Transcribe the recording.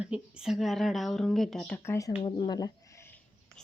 आणि सगळा राडा आवरून घेते. आता काय सांगू तुम्हाला.